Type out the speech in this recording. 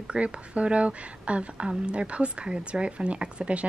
Group photo of their postcards, right, from the exhibition.